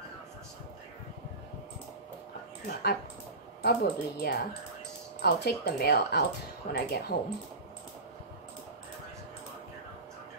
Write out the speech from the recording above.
I probably, yeah. I'll take the mail out when I get home.